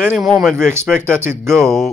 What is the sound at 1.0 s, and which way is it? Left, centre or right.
Speech, right.